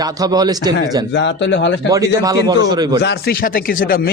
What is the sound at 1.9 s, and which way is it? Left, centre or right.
Speech, centre.